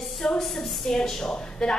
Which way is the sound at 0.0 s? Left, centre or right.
Centre.